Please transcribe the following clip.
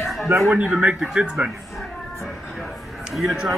That wouldn't even make the kids menu. You gonna try